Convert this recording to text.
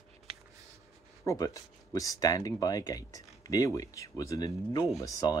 Robert was standing by a gate, near which was an enormous size.